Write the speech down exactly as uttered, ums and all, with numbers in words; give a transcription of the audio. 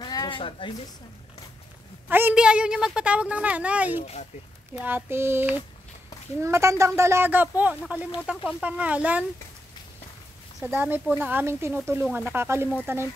Susan. Ay, hindi. Ay, hindi. Ayaw niya magpatawag ng nanay. Ayo, ate. Si ate. Yung matandang dalaga po. Nakalimutan ko ang pangalan. Sa dami po ng aming tinutulungan, nakakalimutan na yung